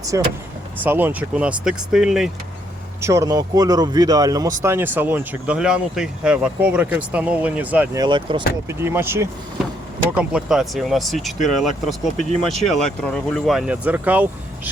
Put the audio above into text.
Салончик у нас текстильний, чорного кольору, в ідеальному стані. Салончик доглянутий, ева коврики встановлені, задні електросклопідіймачі. По комплектації у нас всі 4 електросклопідіймачі, електрорегулювання дзеркал.